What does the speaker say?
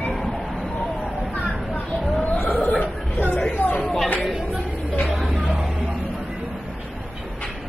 仔做多啲。